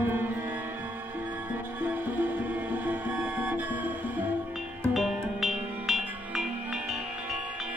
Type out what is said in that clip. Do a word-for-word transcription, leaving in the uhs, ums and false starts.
(no speech)